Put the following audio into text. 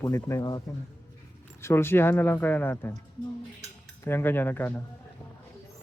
Punit na yung akin. Solsiyahan na lang kaya natin. No. Kaya ganyan, nagkano?